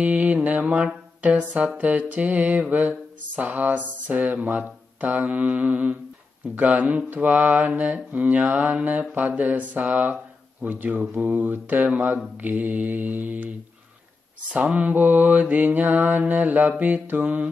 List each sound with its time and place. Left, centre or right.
0.0 s mantra: centre
14.5 s mantra: centre